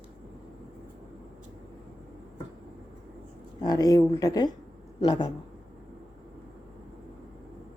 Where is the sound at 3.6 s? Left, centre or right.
Centre.